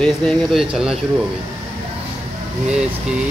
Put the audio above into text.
Race देंगे तो ये चलना शुरू हो गई। ये इसकी।